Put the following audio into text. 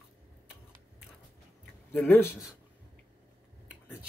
Delicious. The